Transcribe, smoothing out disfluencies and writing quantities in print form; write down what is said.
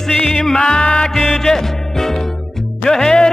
See my Gidget, your head.